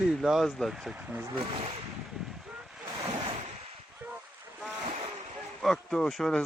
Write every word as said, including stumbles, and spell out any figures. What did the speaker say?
Değil, daha hızlı atacaksın, hızlı. Bak da o şöyle.